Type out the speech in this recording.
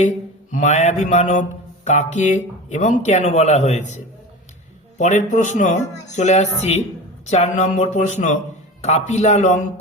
মায়াবী মানব কাকে এবং কেন বলা হয়েছে? পরের প্রশ্ন চলে আসছি, 4 নম্বর প্রশ্ন, কাপিলা।